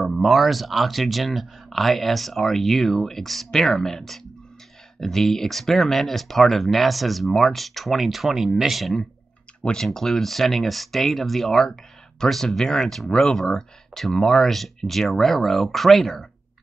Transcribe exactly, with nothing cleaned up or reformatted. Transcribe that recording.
Mars Oxygen I S R U experiment. The experiment is part of NASA's March twenty twenty mission, which includes sending a state-of-the-art Perseverance rover to Mars Jezero crater.